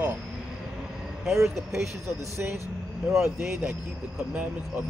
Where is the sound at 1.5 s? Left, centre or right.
Centre.